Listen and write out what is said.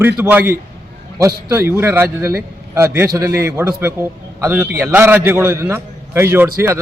ತ್ವರಿತವಾಗಿ ಫಸ್ಟ್ ಇವರೇ ರಾಜ್ಯದಲ್ಲಿ, ದೇಶದಲ್ಲಿ ಹೊರಡಿಸ್ಬೇಕು. ಅದ್ರ ಜೊತೆಗೆ ಎಲ್ಲ ರಾಜ್ಯಗಳು ಇದನ್ನು ಕೈ ಜೋಡಿಸಿ.